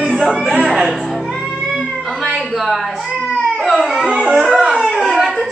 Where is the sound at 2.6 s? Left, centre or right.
Centre.